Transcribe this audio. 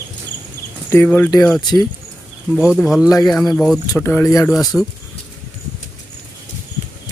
ଟ୍ୟୁବୱେଲଟିଏ ଅଛି, ବହୁତ ଭଲ ଲାଗେ। ଆମେ ବହୁତ ଛୋଟବେଳେ ଇଆଡ଼ୁ ଆସୁ।